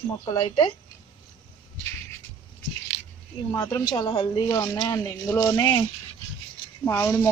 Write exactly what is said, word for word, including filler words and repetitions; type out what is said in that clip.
మొక్కలు అయితే ఇవి మాత్రం చాలా హెల్దీగా ఉన్నాయి. అండ్ ఇందులోనే మామిడి.